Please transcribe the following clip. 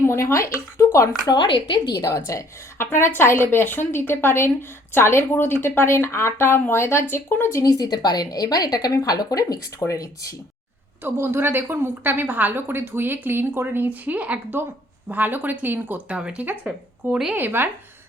মনে হয় একটু কর্নফ্লাওয়ার এতে দিয়ে দেওয়া যায়। আপনারা চাইলে বেসন দিতে পারেন, চালের গুঁড়ো দিতে পারেন, আটা, ময়দা, যে কোনো জিনিস দিতে পারেন। এবার এটাকে আমি ভালো করে মিক্সড করে নিচ্ছি। তো বন্ধুরা দেখুন, মুখটা আমি ভালো করে ধুয়ে ক্লিন করে নিয়েছি, একদম ভালো করে ক্লিন করতে হবে, ঠিক আছে? করে এবার